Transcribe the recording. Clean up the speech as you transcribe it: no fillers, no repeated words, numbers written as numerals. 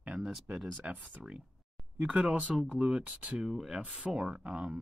And this bit is F3. You could also glue it to F4.